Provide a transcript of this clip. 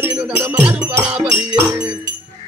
ನೀನು நடமாடும் பராபரியே.